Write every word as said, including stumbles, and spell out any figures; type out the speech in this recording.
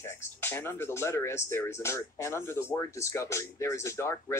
Text, and under the letter S there is an earth, and under the word discovery there is a dark red.